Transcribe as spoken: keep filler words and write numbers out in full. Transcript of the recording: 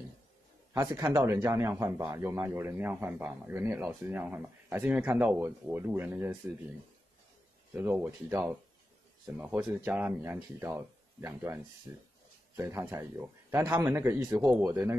他是看到人家那样换把，有吗？有人那样换把吗？有那老师那样换把？还是因为看到我我录的那些视频，就是说我提到什么，或是加拉米安提到两段式，所以他才有。但他们那个意思或我的那个。